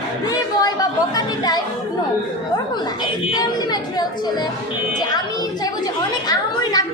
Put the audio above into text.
Play বয় বা বকাটে type, no, ওরকম না। একটা ফ্যামিলি ম্যাটেরিয়াল ছেলে, যে আমি চাইবো যে অনেক আহামরি না।